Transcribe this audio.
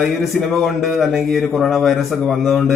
ഈ ഒരു സിനിമ കൊണ്ട് അല്ലെങ്കിൽ ഈ ഒരു കൊറോണ വൈറസ് ഒക്കെ വന്നതുകൊണ്ട്.